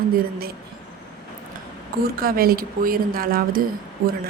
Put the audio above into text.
இருந்தேன். கூர்க்கா வேலைக்குப் போயிருந்தாலாவது ஒரு.